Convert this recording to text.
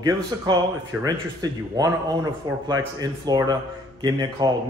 Give us a call if you're interested. You want to own a fourplex in Florida, give me a call.